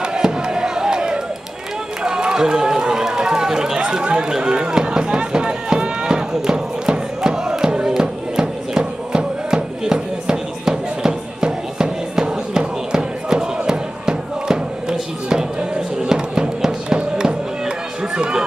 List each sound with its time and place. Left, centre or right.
0.0 s a sound: centre
2.0 s run: centre
7.9 s music: centre
16.0 s fireworks: centre